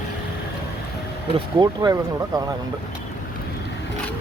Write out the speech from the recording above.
ഒരു സ്കൂട്ടർ ഡ്രൈവറിനൂടെ കാണാനുണ്ട്.